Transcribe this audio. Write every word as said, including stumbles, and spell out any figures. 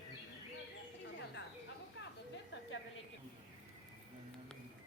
Авокадо, де таке велике?